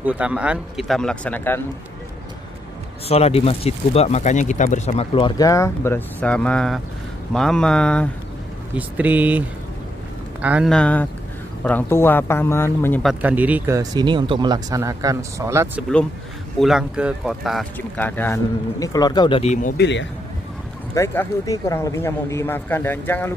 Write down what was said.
Keutamaan kita melaksanakan sholat di Masjid Quba, makanya kita bersama keluarga, bersama mama, istri, anak, orang tua, paman, menyempatkan diri ke sini untuk melaksanakan sholat sebelum pulang ke kota Suci Mekah. Dan ini keluarga udah di mobil ya. Baik Ahluti, kurang lebihnya mohon dimaafkan dan jangan lupa.